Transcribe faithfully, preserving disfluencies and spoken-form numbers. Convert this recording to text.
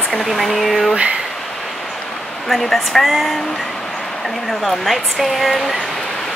It's gonna be my new, my new best friend. I even have a little nightstand.